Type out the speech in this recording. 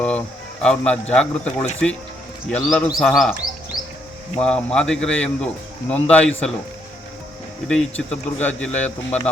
ಅವ್ರನ್ನ ಜಾಗೃತಗೊಳಿಸಿ ಎಲ್ಲರೂ ಸಹ ಮಾದಿಗರೇ ಎಂದು ನೋಂದಾಯಿಸಲು ಇಡೀ ಚಿತ್ರದುರ್ಗ ಜಿಲ್ಲೆಯ ತುಂಬ.